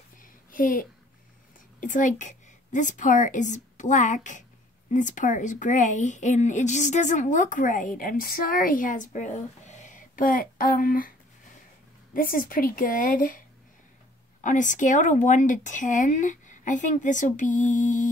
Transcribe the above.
It's like this part is black and this part is gray, and it just doesn't look right. I'm sorry, Hasbro. But, this is pretty good. On a scale to 1 to 10, I think this will be